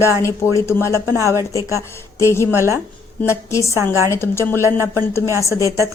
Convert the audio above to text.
आणि पोळी तुम्हाला पण आवडते का तेही मला नक्कीच सांगा आणि तुमच्या मुलांना पण तुम्ही असं देतात.